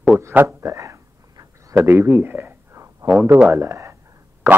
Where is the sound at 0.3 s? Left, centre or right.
Right.